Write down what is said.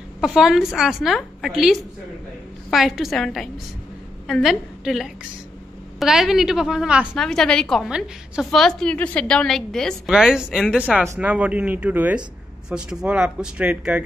Perform this asana at least 5 to 7 times and then relax. So guys, we need to perform some asana which are very common. So first you need to sit down like this. Guys, in this asana what you need to do is, first of all आपको straight करके।